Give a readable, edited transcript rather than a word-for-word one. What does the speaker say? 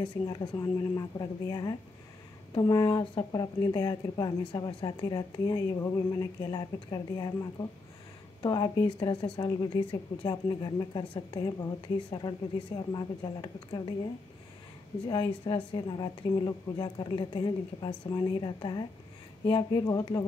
श्रृंगार का सामान मैंने माँ को रख दिया है। तो माँ सब पर अपनी दया कृपा हमेशा बरसाती रहती हैं। ये भोग में मैंने केला अर्पित कर दिया है माँ को। तो आप भी इस तरह से सरल विधि से पूजा अपने घर में कर सकते हैं, बहुत ही सरल विधि से। और माँ को जल अर्पित कर दिए हैं। इस तरह से नवरात्रि में लोग पूजा कर लेते हैं जिनके पास समय नहीं रहता है, या फिर बहुत लोग।